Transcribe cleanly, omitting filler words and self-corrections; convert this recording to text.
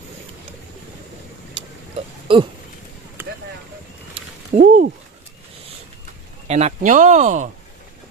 Enaknya.